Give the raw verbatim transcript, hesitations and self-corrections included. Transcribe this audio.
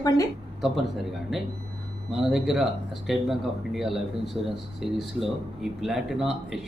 చెప్పండి. తప్పనిసరిగా అండి. మన దగ్గర state bank of India life insurance సిరీస్లో ఈ ప్లాటినా.